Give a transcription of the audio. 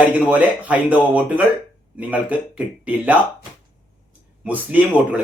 വിചാരിക്കുന്ന പോലെ ഹൈന്ദവ വോട്ടുകൾ നിങ്ങൾക്ക് കിട്ടില്ല, മുസ്ലിം വോട്ടുകൾ.